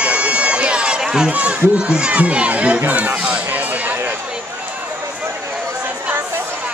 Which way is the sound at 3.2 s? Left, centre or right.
Right.